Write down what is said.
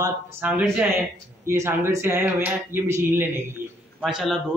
सांगड़ से आए हैं, ये सांगड़ से आए हुए हैं ये मशीन लेने के लिए। माशाल्लाह।